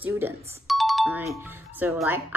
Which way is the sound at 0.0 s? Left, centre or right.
Centre.